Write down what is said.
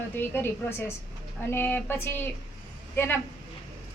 તો એ કરી પ્રોસેસ અને પછી તેના.